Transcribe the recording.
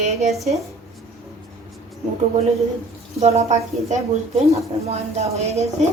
হয়ে গেছে। মুঠো করলে যদি দলা পাকিয়ে যায় বুঝবেন আপনার ময়ান দেওয়া হয়ে গেছে।